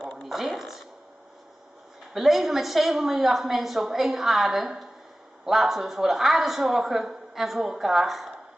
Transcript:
Georganiseerd. We leven met 7 miljard mensen op één aarde. Laten we voor de aarde zorgen en voor elkaar.